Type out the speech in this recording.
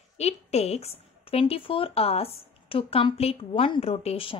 It takes 24 hours to complete one rotation.